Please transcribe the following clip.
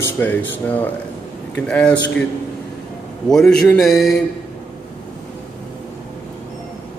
Space. Now, you can ask it, what is your name?